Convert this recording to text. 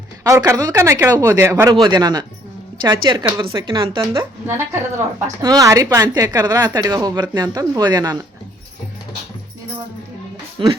ಅವ್ರು ಕರ್ದದ್ಕ ನಾ ಕೆಳಗೆ ಹೋದೆ, ಹೊರಗೆ ಹೋದೆ ನಾನು. ಚಾಚಿಯರ್ ಕರೆದ್ರ ಸಕಿನ ಅಂತಂದು. ನನಗೆ ಕರೆದ್ರ ಅವ್ರು ಫಸ್ಟ್. ಹ್ಞೂ, ಅರಿಪ ಅಂತ ಕರೆದ್ರ ತಡಿವ ಹೋಗಿ ಬರ್ತೀನಿ ಅಂತಂದು ಹೋದೆ ನಾನು. ನೀನು ಬಂದ್ಬಿಟ್ಟಿಲ್ಲ.